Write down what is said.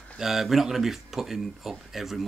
We're not going to be putting up every